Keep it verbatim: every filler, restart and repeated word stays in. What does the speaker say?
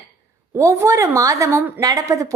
ஒவ்வொரு மாதமும் நடப்பது.